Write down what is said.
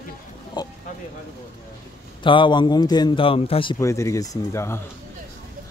다 완공된 다음 다시 보여드리겠습니다.